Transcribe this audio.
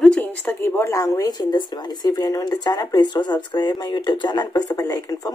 To change the keyboard language in this device. If you are new in the channel, please do subscribe my YouTube channel and press the bell icon for